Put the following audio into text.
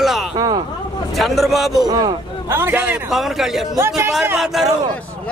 చంద్రబాబు, పవన్ కళ్యాణ్ ముగ్గురు పారిపోతారు.